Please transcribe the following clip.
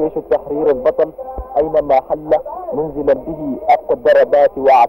جيش التحرير البطل أينما حل منزلا به أقوى الضربات.